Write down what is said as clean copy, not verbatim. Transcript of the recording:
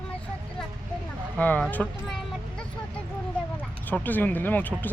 स्वतः लागते ना. हां, तुम्हाला म्हटलं स्वतः घेऊन दे मला. छोटीच घेऊन दिली मग छोटी.